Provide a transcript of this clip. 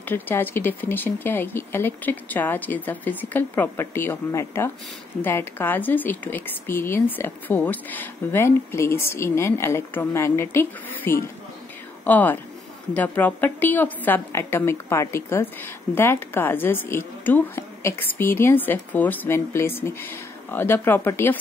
Electric charge की definition क्या है कि electric charge is the physical property of matter that causes it to experience a force when placed in an electromagnetic field, और the property of subatomic particles that causes it to experience a force when placed in the property of